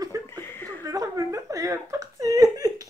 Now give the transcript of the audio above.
ربي نحب نحيها ال partie.